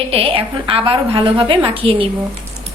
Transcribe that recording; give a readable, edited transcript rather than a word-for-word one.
এখন আবারও ভালোভাবে মাখিয়ে নিব।